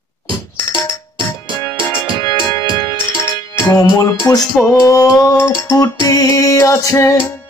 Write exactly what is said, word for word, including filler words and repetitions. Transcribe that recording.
কোমল পুষ্প ফুটিয়াছে।